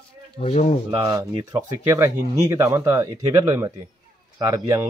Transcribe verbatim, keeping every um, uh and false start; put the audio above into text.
La ni throk si kebra hin ni ke daman ta ithebet loi mati Karbi Anglong.